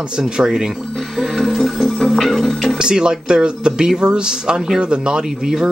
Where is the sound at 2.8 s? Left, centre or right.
Centre.